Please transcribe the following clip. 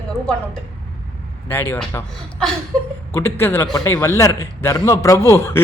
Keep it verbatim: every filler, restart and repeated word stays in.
ரூபா note. Daddy வரட்டும். குடுக்கறதுல கொட்டை வல்லர் தர்ம பிரபு.